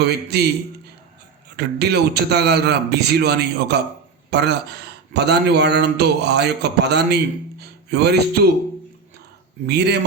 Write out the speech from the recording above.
వ్యక్తి రెడ్డిలో ఉచ్చతాగలరా బీసీలు అని ఒక పదాన్ని వాడడంతో ఆ యొక్క పదాన్ని వివరిస్తూ మీరే.